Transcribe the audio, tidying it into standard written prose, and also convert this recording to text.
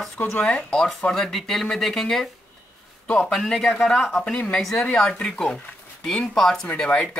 को जो है और फर्दर डिटेल में देखेंगे। तो अपन ने क्या करा, अपनी मैक्सिलरी आर्टरी को तीन पार्ट्स में डिवाइड।